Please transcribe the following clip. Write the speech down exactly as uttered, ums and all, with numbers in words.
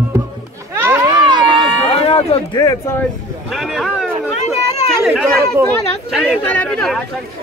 Anyatsogetsa.